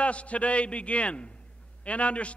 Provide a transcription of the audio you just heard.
Us today begin and understand.